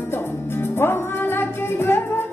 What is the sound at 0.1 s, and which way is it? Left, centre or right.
Music, left.